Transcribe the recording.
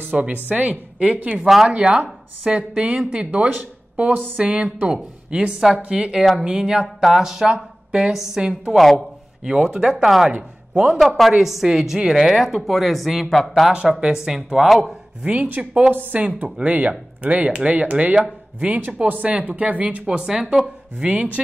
Sobre 100 equivale a 72%. Isso aqui é a minha taxa percentual. E outro detalhe, quando aparecer direto, por exemplo, a taxa percentual, 20%, leia, leia, leia, leia, 20%. O que é 20%? 20.